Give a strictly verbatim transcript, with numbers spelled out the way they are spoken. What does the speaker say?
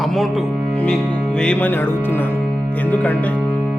Amount మీకు వేయమని అడుగుతున్నాను. ఎందుకంటే.